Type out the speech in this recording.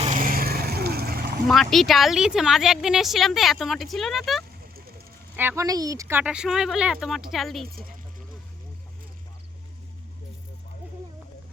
মাটি টাল দিয়েছে। মাঝে একদিন এসেছিলাম তো এত মাটি ছিল না তো, এখন এই ইট কাটার সময় বলে এত মাটি টাল দিয়েছে।